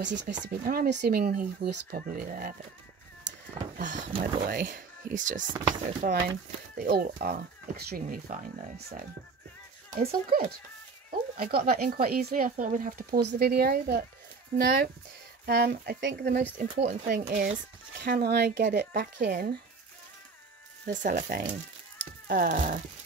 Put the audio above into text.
Was he supposed to be? I'm assuming he was probably there, but oh, my boy, he's just so fine. They all are extremely fine though, so it's all good. Oh, I got that in quite easily. I thought I would have to pause the video, but no. I think the most important thing is, can I get it back in the cellophane?